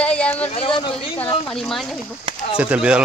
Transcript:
Ya me olvidó las marimañas. Se te olvidó.